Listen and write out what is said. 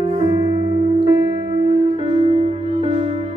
(no speech)